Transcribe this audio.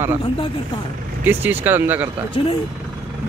धंधा करता है। किस चीज़ का धंधा करता है? कुछ नहीं।